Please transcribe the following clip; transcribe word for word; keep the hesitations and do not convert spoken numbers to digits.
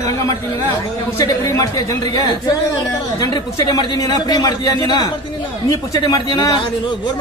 ಹಂಗ ಮಾಡ್ತೀನಿ ನೀನ? ಪುಕ್ಷಟೆ ಫ್ರೀ ಮಾಡ್ತೀಯ ಜನರಿಗೆ? ಜನರಿಗೆ ಪುಕ್ಷಟೆ ಮಾಡ್ತೀನಿ ನೀನ? ಫ್ರೀ ಮಾಡ್ತೀಯ ನೀನ? ನೀ ಪುಕ್ಷಟೆ ಮಾಡ್ತೀಯನ? ನೀನು.